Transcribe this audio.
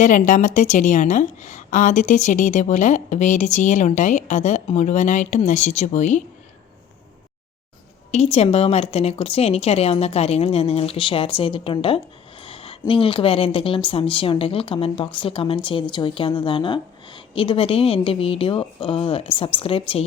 രണ്ടാമത്തെ ചെടിയാണ്. ആദ്യത്തെ ചെടി ഇതേപോലെ വേര് ചീയലുണ്ടായി, അത് മുഴുവനായിട്ടും നശിച്ചു പോയി. ഈ ചെമ്പക മരത്തിനെക്കുറിച്ച് എനിക്കറിയാവുന്ന കാര്യങ്ങൾ ഞാൻ നിങ്ങൾക്ക് ഷെയർ ചെയ്തിട്ടുണ്ട്. നിങ്ങൾക്ക് വേറെ എന്തെങ്കിലും സംശയം ഉണ്ടെങ്കിൽ കമൻറ്റ് ബോക്സിൽ കമൻറ്റ് ചെയ്ത് ചോദിക്കാവുന്നതാണ്. ഇതുവരെയും എന്റെ വീഡിയോ സബ്സ്ക്രൈബ്.